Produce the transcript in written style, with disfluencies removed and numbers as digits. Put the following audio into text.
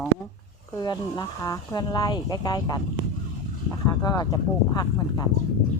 เพื่อนนะคะ เพื่อนไร่ใกล้ๆกัน นะคะ ก็จะปลูกผักเหมือนกัน